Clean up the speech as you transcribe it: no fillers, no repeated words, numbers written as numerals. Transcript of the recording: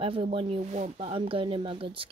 Whatever one you want, but I'm going in my good skin.